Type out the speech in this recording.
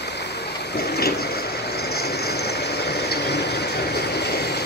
(no speech)